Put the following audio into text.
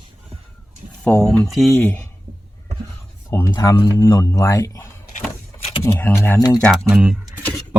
โฟมที่ ผมทำหนุนไว้ นี่ครั้งแล้วเนื่องจากมัน